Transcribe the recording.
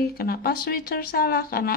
Kenapa sweater salah? Karena